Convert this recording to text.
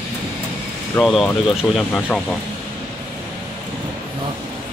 绕到这个收线盘上方。